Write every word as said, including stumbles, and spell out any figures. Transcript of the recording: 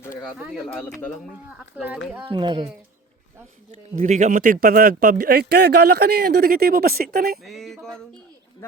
Alag da lang ni. Mga akladi ate. Naro. Tapos gray. Diri ka mo tig para agpa ay kaya gala ka ni ando di kita babasit ta ni. Ni ko ano.